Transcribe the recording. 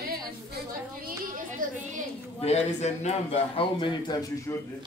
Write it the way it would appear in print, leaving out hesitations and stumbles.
There is a number how many times you should.